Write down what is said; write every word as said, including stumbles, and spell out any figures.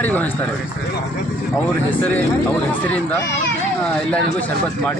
ಎಲ್ಲರಿಗೂ ಹಂಚ್ತಾರೆ. ಅವ್ರ ಹೆಸರೇ ಅವ್ರ ಹೆಸರಿಂದ ಆ, ಎಲ್ಲರಿಗೂ ಶರ್ಬತ್ ಮಾಡಿ.